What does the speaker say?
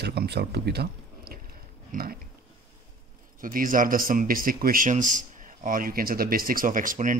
Comes out to be the 9. So these are the some basic questions, or you can say the basics of exponent.